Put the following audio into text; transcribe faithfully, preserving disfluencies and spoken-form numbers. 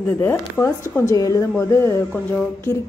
இருந்தது. ஃபர்ஸ்ட் கொஞ்சம் எழுதும்போது கொஞ்சம் கிறுக்கி.